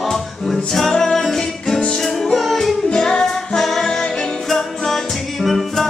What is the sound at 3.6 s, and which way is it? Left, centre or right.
Music, centre.